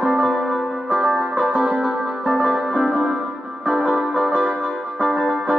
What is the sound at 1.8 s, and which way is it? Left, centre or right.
Music, centre.